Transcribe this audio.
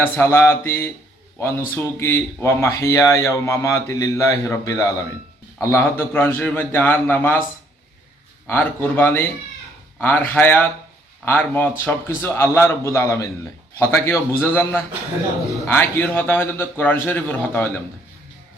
সালাতি ওয়া নুসুকি ওয়া মাহিয়ায়া ওয়া মামাতি লিল্লাহি রাব্বিল আলামিন। আল্লাহ হদ্দে কোরআন শরীফর মধ্যে আঁর নামাজ, আঁর কুরবানি, আঁর হায়াত, আঁর মউত সব কিছু আল্লাহ রব্বুল আলামিনর লাই। হতা কি বুঝা যার না? আঁই কিয়র হতা হইলাম দে? কোরআন শরীফর হতা হইলাম দে।